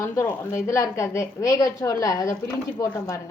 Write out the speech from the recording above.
வந்துடும். அந்த இதில் இருக்காது. வேக வச்சோம்ல, அதை பிழிஞ்சு போட்டோம் பாருங்கள்.